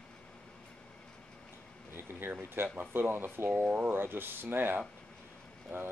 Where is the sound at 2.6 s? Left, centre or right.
Right.